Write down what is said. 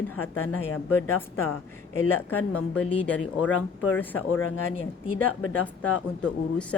Hartanah yang berdaftar. Elakkan membeli dari orang perseorangan yang tidak berdaftar untuk urusan.